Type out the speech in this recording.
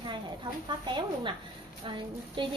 Hai hệ thống khóa kéo luôn nè. Tuy